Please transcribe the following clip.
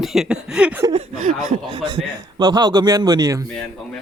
มะพร้าวของเพิ่นเนี่ย มะพร้าวก็แม่นบ่นี่ แม่นของแม่